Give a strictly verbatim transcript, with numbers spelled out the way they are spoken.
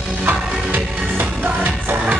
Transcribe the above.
(no speech)